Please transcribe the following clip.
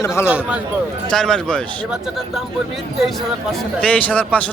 ভালো। 4 মাস বয়স। 4 মাস বয়স। এই বাচ্চাটার দাম পড়বে 23,500 টাকা। 23,500।